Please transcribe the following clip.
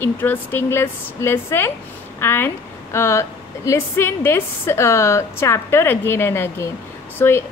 Interesting lesson and listen this chapter again and again. So.